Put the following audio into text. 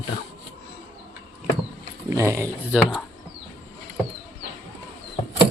এই।